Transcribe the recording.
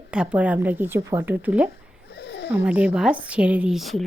তারপর আমরা কিছু ফটো তুলে আমাদের বাস ছেড়ে দিয়েছিল।